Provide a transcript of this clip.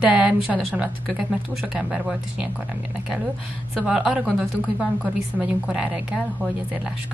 De mi sajnos nem láttuk őket, mert túl sok ember volt, és ilyenkor nem jönnek elő. Szóval arra gondoltunk, hogy valamikor visszamegyünk korán reggel, hogy ezért lássuk.